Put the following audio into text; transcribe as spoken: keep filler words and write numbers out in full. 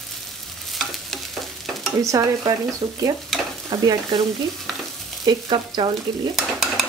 ये सारे पानी सूख गया। अभी ऐड करूँगी एक कप चावल के लिए।